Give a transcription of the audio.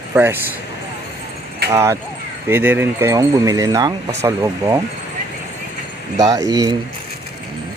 Fresh. At pwede rin kayong bumili ng pasalubong, daing.